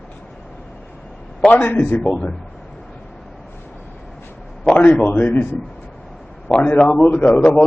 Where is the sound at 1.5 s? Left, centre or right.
Left.